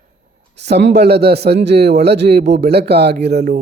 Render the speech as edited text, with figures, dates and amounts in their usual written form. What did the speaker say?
ಸಂಬಳದ ಸಂಜೆ ಒಳಜೇಬು ಬೆಳಕಾಗಿರಲು.